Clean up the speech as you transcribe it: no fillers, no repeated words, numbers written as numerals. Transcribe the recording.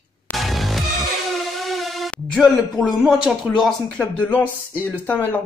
Duel pour le maintien entre le Racing Club de Lens et le Stade Malherbe.